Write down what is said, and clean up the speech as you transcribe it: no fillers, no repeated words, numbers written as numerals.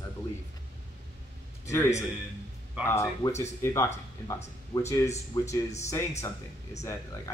I believe. Seriously. In boxing? Which is in boxing, which is saying something. Is that like